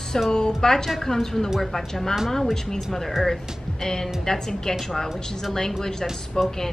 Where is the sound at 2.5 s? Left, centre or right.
Centre.